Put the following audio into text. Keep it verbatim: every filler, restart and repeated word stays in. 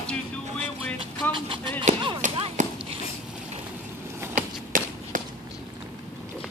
To do it with confidence. Oh my god.